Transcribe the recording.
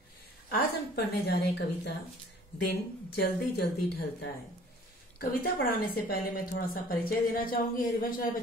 आज हम पढ़ने जा रहे हैं कविता दिन जल्दी जल्दी ढलता है। कविता पढ़ाने से पहले मैं थोड़ा सा परिचय देना चाहूंगी हरिवंश राय।